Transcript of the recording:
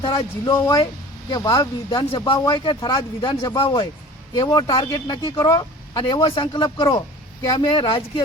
થરાદ જિલ્લો હોય કે વાવ વિધાનસભા હોય કે થરાદ વિધાનસભા હોય, એવો ટાર્ગેટ નક્કી કરો અને એવો સંકલ્પ કરો કે અમે રાજકીય.